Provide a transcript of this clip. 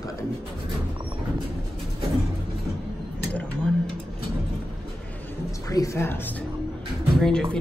Button. Good on one. It's pretty fast. 300 feet.